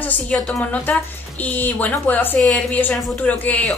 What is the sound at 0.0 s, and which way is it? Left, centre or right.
Speech, centre.